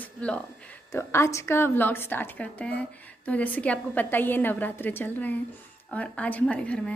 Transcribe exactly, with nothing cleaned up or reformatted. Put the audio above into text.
Vlog. तो आज का व्लॉग स्टार्ट करते हैं। तो जैसे कि आपको पता ही है, नवरात्र चल रहे हैं और आज हमारे घर में।